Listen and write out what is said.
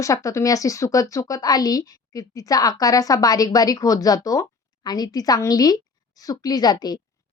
शकता तुम्ही, अशी सुकत सुकत आली की तिचा आकार असा बारीक बारीक होत जातो आणि ती चांगली सुकली जाते.